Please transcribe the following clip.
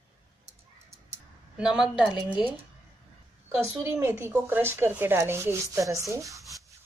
नमक डालेंगे। कसूरी मेथी को क्रश करके डालेंगे इस तरह से।